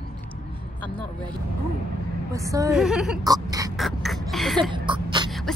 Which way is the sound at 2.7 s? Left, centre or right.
Centre.